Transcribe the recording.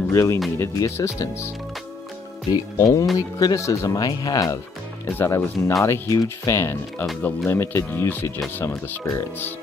Really needed the assistance. The only criticism I have is that I was not a huge fan of the limited usage of some of the spirits.